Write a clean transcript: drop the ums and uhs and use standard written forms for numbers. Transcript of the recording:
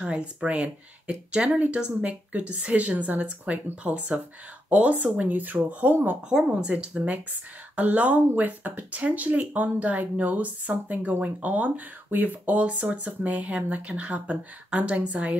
Child's brain. It generally doesn't make good decisions and it's quite impulsive. Also, when you throw hormones into the mix, along with a potentially undiagnosed something going on, we have all sorts of mayhem that can happen and anxiety.